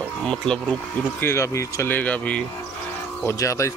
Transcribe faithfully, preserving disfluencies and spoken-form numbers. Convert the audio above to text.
मतलब रुक रुकेगा भी, चलेगा भी, और ज़्यादा।